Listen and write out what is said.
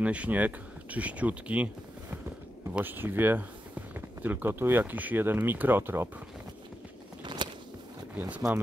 Śnieg czyściutki, właściwie tylko tu jakiś jeden mikrotrop. Tak więc mamy